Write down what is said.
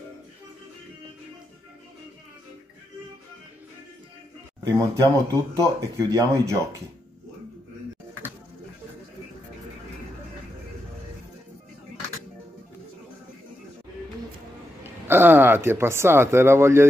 Rimontiamo tutto e chiudiamo i giochi. Ah, ti è passata la voglia.